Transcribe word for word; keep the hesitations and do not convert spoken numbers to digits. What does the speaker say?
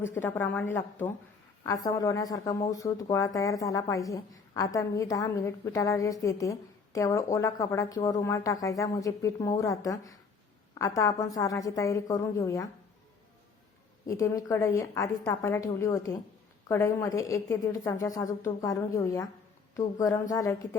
बिस्किटाप्रमाणे लागतो. असा लोण्यासारखा मऊसूत गोळा तयार झाला पाहिजे. आता मी दहा मिनिट पिठाला रेस्ट देते. त्यावर ओला कपडा किंवा रुमाल टाकायचा, म्हणजे पीठ मऊ राहतं. आता आपण सारणाची तयारी करून घेऊया. इथे मी कढई आधीच तापायला ठेवली होती. कढईमध्ये एक ते दीड चमचा साजूक तूप घालून घेऊया. तूप गरम झालं की.